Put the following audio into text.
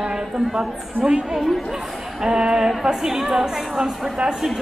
Tempat nongkrong, fasilitas transportasi.